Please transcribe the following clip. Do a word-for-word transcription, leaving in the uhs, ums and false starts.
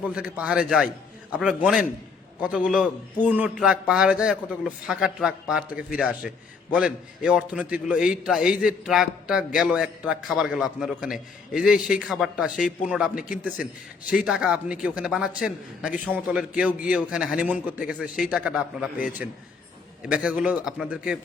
থেকে পাহাড়ে যায়, আপনারা গণেন কতগুলো পূর্ণ ট্রাক পাহাড়ে যায় আর কতগুলো ফাঁকা ট্রাক পাহাড় থেকে ফিরে আসে। বলেন, এই অর্থনীতিগুলো, এই এই যে ট্রাকটা গেল, এক ট্রাক খাবার গেল আপনার ওখানে, এই যে সেই খাবারটা, সেই পণ্যটা আপনি কিনতেছেন, সেই টাকা আপনি কি ওখানে বানাচ্ছেন, নাকি সমতলের কেউ গিয়ে ওখানে হানিমুন করতে গেছে সেই টাকাটা আপনারা পেয়েছেন? এই ব্যাখ্যাগুলো আপনাদেরকে।